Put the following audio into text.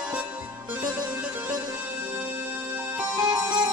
(no speech)